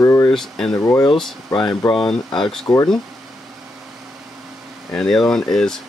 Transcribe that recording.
Brewers and the Royals, Ryan Braun, Alex Gordon. And the other one is